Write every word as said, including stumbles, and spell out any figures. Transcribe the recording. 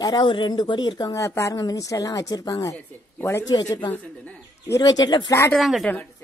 யாராவது ஒரு ரெண்டு கோடி இருக்கவங்க பாருங்க, மினிஸ்டர்லாம் வச்சிருப்பாங்க, உழைச்சி வச்சிருப்பாங்க. இருபது செட்டில் ஃப்ளாட்டு தான் கட்டணும்.